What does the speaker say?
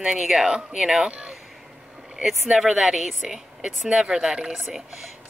And then you go, you know? It's never that easy. It's never that easy.